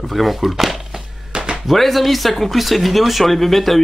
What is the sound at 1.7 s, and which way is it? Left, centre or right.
Speech, centre.